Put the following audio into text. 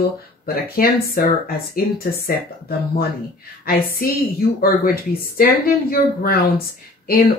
But a Cancer has intercept the money. I see you are going to be standing your grounds in